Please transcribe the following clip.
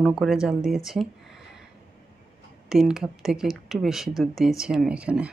করে জাল দিয়েছি। 3 কাপ থেকে একটু বেশি দুধ দিয়েছি আমি এখানে।